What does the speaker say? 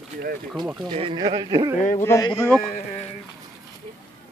Bakalım bakalım. Bu da yok.